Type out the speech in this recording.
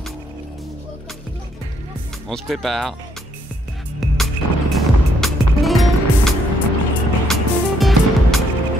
On se prépare.